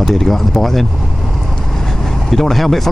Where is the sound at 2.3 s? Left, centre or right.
Centre.